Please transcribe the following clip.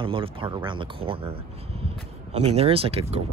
Automotive part around the corner. I mean, there is like a